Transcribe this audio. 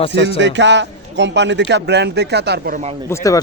Seal দেখা, company দেখা, brand দেখা, তারপরে মাল নিবে। বুঝতে পারছি।